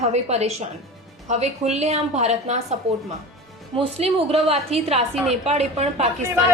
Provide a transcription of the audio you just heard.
હવે પરેશાન, હવે ખુલ્લેઆમ ભારતના સપોર્ટમાં. મુસ્લિમ ઉગ્રવાદથી ત્રાસી નેપાળે પણ પાકિસ્તાન.